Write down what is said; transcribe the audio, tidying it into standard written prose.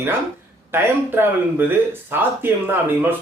Time travel என்பது சாத்தியம் தான் அப்படிங்கிற மாதிரி.